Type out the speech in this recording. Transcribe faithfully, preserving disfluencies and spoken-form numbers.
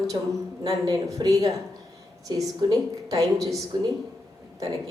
కొంచెం నన్ను నేను ఫ్రీగా చేసుకుని, టైం చేసుకుని తనకి.